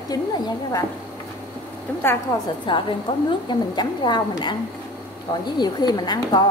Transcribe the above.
Chín rồi nha các bạn. Chúng ta kho sệt sệt rồi có nước cho mình chấm rau mình ăn. Còn với nhiều khi mình ăn còn.